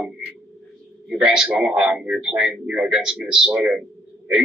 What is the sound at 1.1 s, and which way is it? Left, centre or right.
A man's voice, centre.